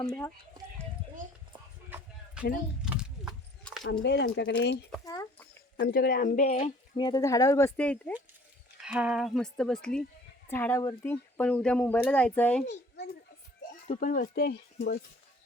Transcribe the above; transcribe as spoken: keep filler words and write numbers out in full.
आंब्या है ना, आंबे आहेत आमच्याकडे. आमच्याकडे आंबे आहे. मी आता झाडावर बसते इथे. हा, मस्त बसली झाडावरती. पण उद्या मुंबईला जायचं आहे. तू पण बसते, बस.